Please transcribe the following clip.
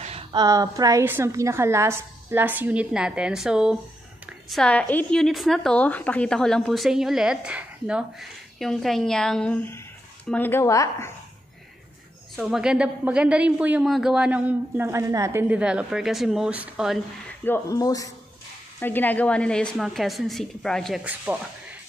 Price ng pinaka last unit natin. So, sa 8 units na to, pakita ko lang po sa inyo ulit, no, yung kanyang mga gawa. So, maganda, maganda rin po yung mga gawa ng ano natin, developer, kasi most na ginagawa nila is mga Quezon City projects po.